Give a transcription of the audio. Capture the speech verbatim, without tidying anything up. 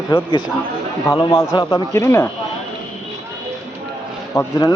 ফেরত গেছি। ভালো মাল ছাড়া তো আমি কিনি না, অরিজিনাল।